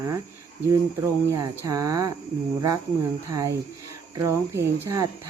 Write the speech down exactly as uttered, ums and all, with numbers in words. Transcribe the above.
ยืนตรงอย่าช้า หนูรักเมืองไทย ร้องเพลงชาติ